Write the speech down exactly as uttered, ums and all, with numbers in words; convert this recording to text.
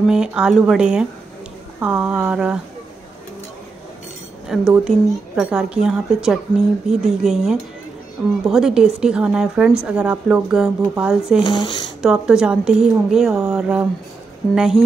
में आलू बड़े हैं और दो तीन प्रकार की यहाँ पे चटनी भी दी गई है। बहुत ही टेस्टी खाना है फ्रेंड्स। अगर आप लोग भोपाल से हैं तो आप तो जानते ही होंगे, और नहीं।